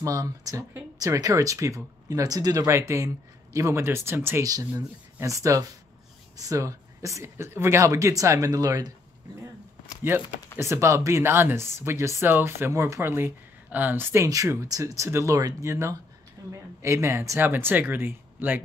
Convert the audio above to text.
Mom, to encourage people, you know, to do the right thing, even when there's temptation and stuff. So we're gonna have a good time in the Lord. Amen. Yep. It's about being honest with yourself and, more importantly, staying true to the Lord, you know? Amen. Amen. To have integrity, like